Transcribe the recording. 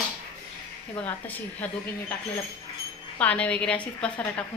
हे बघा, आताशी ह्या दोघींनी टाकलेलं पानं वगैरे अशीच पसारा टाकून.